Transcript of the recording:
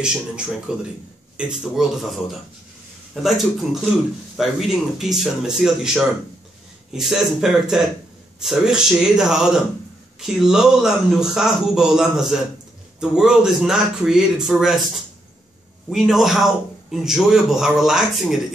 And tranquility. It's the world of Avodah. I'd like to conclude by reading a piece from the Mesilat Yesharim. He says in Perek Tet, Tzarich she'eda ha'adam, ki lo lamnucha hu ba'olam hazeh. The world is not created for rest. We know how enjoyable, how relaxing it